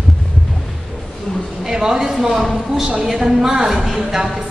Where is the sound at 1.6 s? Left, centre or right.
Centre.